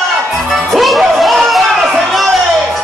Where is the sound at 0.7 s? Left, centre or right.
Centre.